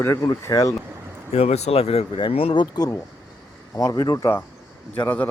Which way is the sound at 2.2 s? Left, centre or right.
Left.